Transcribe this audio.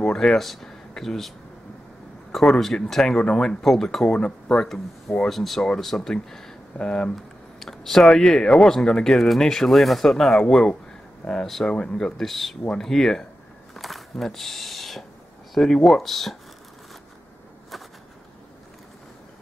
House because it was cord was getting tangled, and I went and pulled the cord and it broke the wires inside or something. So yeah, I wasn't going to get it initially, and I thought, no, I will. So I went and got this one here, and that's 30 watts.